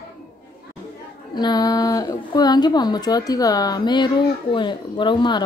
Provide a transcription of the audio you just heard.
Na kwi angi bwamuchwa tiga Meru, kwi buraumara.